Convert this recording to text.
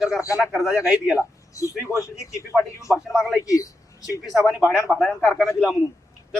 कारखाना कर्जाच्या घाईत गेला. दुसरी गोष्ट, जी केपी पाटील येऊन भाषण मारलाय की शिंपी साहेबांनी भाड्यान भाड्यान कारखाना दिला म्हणून, तर.